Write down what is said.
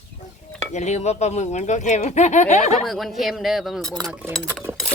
อย่าลืมว่าปลาหมึกมันก็เค็ม เออปลาหมึกมันเค็มเด้อปลาหมึกบ่มาเค็ม